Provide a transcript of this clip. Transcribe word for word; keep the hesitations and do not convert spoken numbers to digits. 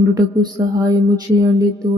ఉండుటకు సహాయము చేయండి.